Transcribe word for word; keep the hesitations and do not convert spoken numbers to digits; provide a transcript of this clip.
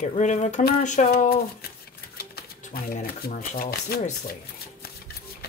Get rid of a commercial. twenty minute commercial, seriously.